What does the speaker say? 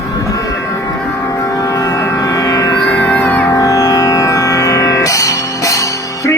Shri.